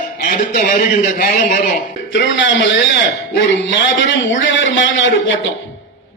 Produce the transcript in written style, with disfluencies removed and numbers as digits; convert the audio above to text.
அடுத்த வருகின்ற காலம் வரும். திருவண்ணாமலையில ஒரு மாபெரும் உழவர் மாநாடு போட்டோம்.